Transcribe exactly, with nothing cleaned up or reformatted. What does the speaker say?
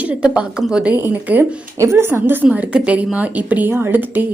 பார்க்கும்போது எனக்கு எவ்வளோ சந்தோஷமா இருக்கு தெரியுமா? இப்படியே அழுதுட்டே.